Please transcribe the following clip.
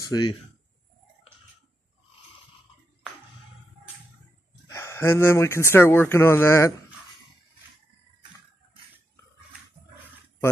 See. And then we can start working on that. But